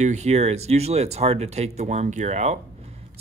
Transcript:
Do here is usually it's hard to take the worm gear out.